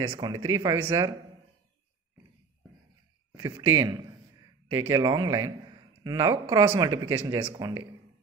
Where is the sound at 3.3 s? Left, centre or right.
Centre.